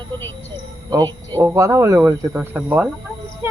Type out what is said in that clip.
ও ও কথা বলবে বলছে তোর সাথে, বল।